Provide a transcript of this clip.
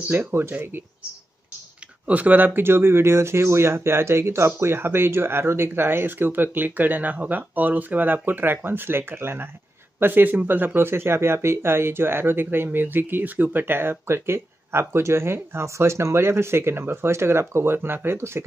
Play हो जाएगी। उसके बाद आपकी जो भी वीडियोस है वो यहाँ पे आ जाएगी। तो आपको यहाँ पे जो एरो दिख रहा है इसके ऊपर क्लिक कर देना होगा और उसके बाद आपको ट्रैक 1 सेलेक्ट कर लेना है। बस ये सिंपल सा प्रोसेस है। आप यहाँ पे ये जो एरो दिख रही है म्यूजिक की, इसके ऊपर टैप करके आपको जो है फर्स्ट नंबर या फिर second number, first अगर आपका वर्क ना करे तो सेकंड।